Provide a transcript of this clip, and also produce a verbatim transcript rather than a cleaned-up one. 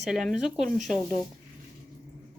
Məsələmizi qurmuş olduq.